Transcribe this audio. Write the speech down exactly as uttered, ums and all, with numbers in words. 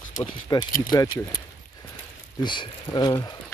But especially badger. Dus uh,